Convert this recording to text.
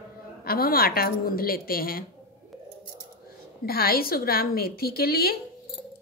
अब हम आटा गूंध लेते हैं। 250 ग्राम मेथी के लिए।